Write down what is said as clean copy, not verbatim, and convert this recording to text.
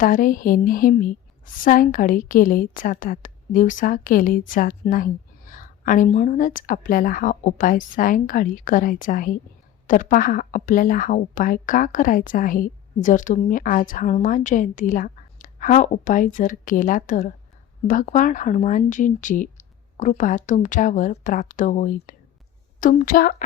तारे हे नेहमी सायंकाळी केले जातात, दिवसा केले जात नाही आणि म्हणूनच आपल्याला हा उपाय सायंकाळी करायचा आहे. तर पहा, आपल्याला हा उपाय का करायचा आहे. जर तुम्ही आज हनुमान जयंतीला हा उपाय जर केला तर भगवान हनुमानजींची कृपा तुमच्यावर प्राप्त होईल. तुमच्या.